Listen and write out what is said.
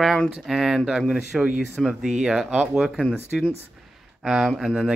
Around, and I'm going to show you some of the artwork and the students, and then they're